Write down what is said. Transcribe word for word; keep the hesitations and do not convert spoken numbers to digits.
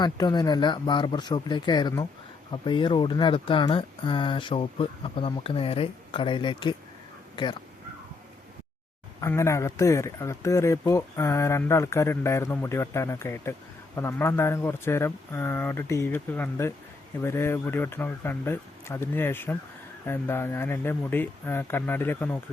മറ്റൊന്നിനല്ല, barber ഷോപ്പിലേക്കായിരുന്നു. അപ്പോൾ ഈ റോഡിനടുത്താണ് shop. അപ്പോൾ നമുക്ക് നേരെ കടയിലേക്ക് കയറാം. അങ്ങനെ അകത്ത് കയറി. അകത്ത് കയറിയപ്പോൾ രണ്ടാൾക്കാരുണ്ടായിരുന്നു മുടി വെട്ടാനൊക്കെ ആയിട്ട്. അപ്പോൾ നമ്മളെന്തായാലും കുറച്ച് നേരം അവിടെ ടി വി ഒക്കെ കണ്ട് ഇവർ മുടി വെട്ടണമൊക്കെ കണ്ട് അതിന് ശേഷം എന്താ ഞാൻ എന്റെ മുടി കണ്ണാടിയിലൊക്കെ നോക്കി.